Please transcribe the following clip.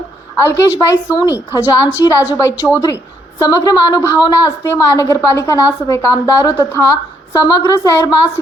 અલ્કેશભાઈ સોની, ખજાનચી રાજુભાઈ ચૌધરી, સમગ્ર મહાનુભાવોના હસ્તે મહાનગરપાલિકાના સફાઈ કામદારો તથા સમગ્ર શહેરમાં.